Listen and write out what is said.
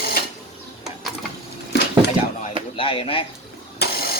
เขย่าหน่อยหลุดแล้วเห็นไหม